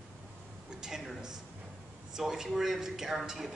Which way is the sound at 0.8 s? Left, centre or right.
Centre.